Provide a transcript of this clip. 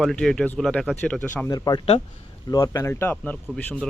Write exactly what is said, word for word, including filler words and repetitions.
কোয়ালিটির এই ড্রেসগুলো দেখাচ্ছি। এটা হচ্ছে সামনের পার্টটা, লোয়ার প্যানেলটা আপনার খুবই সুন্দর।